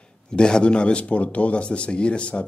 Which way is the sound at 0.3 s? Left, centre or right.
Left.